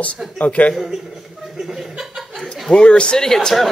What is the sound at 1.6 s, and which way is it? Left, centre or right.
Chuckle, centre.